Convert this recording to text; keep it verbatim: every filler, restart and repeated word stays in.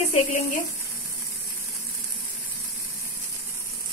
सेक लेंगे।